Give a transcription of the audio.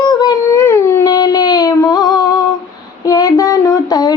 వెన్నెలేమో ఎదను.